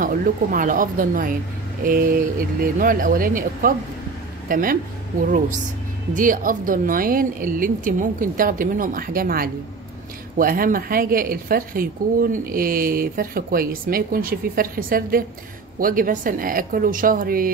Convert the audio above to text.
هقول لكم على أفضل نوعين. النوع الأولاني القب، تمام، والروس. دي أفضل نوعين اللي انت ممكن تاخدي منهم احجام عالية. واهم حاجة الفرخ يكون فرخ كويس، ما يكونش فيه فرخ سرده واجي مثلا اكله شهر.